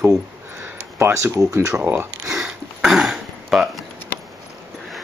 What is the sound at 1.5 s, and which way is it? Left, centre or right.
Speech, right.